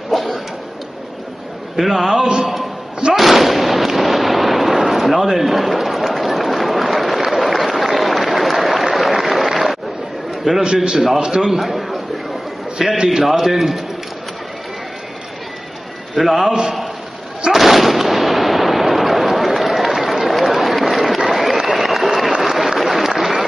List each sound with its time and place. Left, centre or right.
0.1 s a sound: centre
1.8 s a man's voice: centre
3.2 s fireworks: centre
7.2 s a sound: centre
10.5 s a man's voice: centre
11.6 s a man's voice: centre
16.2 s a man's voice: centre
17.5 s fireworks: centre
22.4 s a sound: centre
22.8 s applause: centre